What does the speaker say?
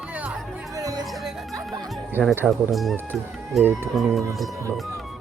এখানে ঠাকুরের মূর্তি। এইটুকুনি আমাদের ব্লগ।